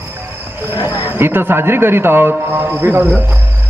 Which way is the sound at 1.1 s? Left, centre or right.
Right.